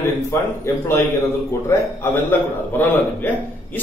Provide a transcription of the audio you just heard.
Fund ಎಂಪ್ಲಾಯಿಗೆ ಏನಾದ್ರು ಕೊಟ್ರೆ ಅವೆಲ್ಲ ಕೂಡ ಅದು ಬರಲ್ಲ ನಿಮ್ಗೆ.